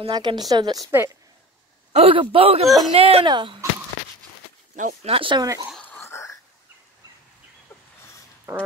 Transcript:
I'm not gonna show that spit. Ooga booga banana! Nope, not showing it.